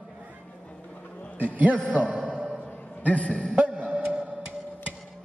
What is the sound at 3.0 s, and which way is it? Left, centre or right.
Speech, left.